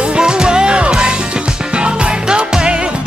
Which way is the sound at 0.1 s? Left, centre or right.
Right.